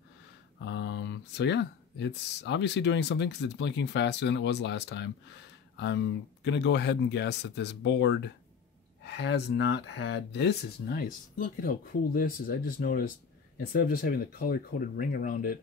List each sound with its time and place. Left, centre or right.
0.6 s speech: left